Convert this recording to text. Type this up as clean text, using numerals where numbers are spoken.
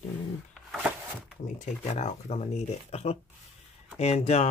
Let me take that out because I'm going to need it. And